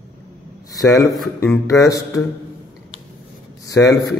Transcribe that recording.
Self interest, self.